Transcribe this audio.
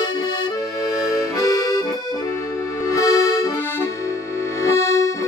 (no speech)